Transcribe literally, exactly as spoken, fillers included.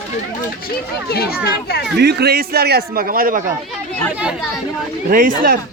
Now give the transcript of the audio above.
Büyük reisler gelsin bakalım, hadi bakalım. Reisler.